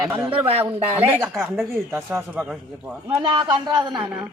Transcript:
అందరూ బాగుండాలి. అందరికి దసరా శుభాకాంక్షలు చెప్పవా? నాకు అనరాదు నాన్న.